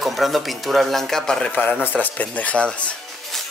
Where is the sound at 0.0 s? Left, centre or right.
Centre.